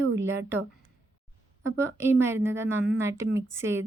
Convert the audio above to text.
ഇല്ല കേട്ടോ. അപ്പോൾ ഈ മരുന്ന് നന്നായിട്ട് മിക്സ് ചെയ്ത്.